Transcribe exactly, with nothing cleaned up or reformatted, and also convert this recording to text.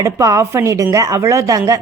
அடுப்பை ஆஃப் பண்ணிடுங்க. அவ்வளோதாங்க.